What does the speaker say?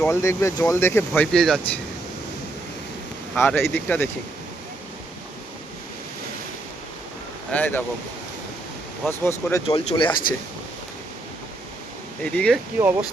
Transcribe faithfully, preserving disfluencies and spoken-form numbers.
জল দেখবে, জল দেখে ভয় পেয়ে যাচ্ছে। আর এই দিকটা দেখি, এই দেখো ভস ভস করে জল চলে আসছে। এইদিকে কি অবস্থা।